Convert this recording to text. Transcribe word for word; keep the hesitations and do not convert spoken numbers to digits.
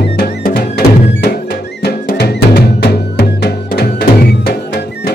(no speech)